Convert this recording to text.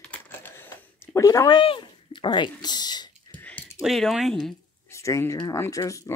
What are you doing? Alright. What are you doing, stranger? I'm just